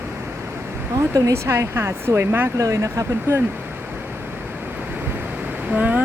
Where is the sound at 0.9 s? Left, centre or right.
Right.